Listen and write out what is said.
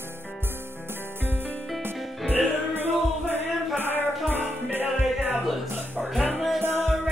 Literal vampire pot-belly goblins are coming.